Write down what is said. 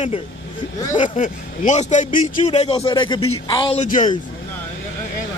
Once they beat you, they gonna say they could beat all the Jersey. Nah, it ain't gonna.